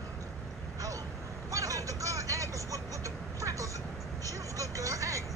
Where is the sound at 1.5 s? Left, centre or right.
Right.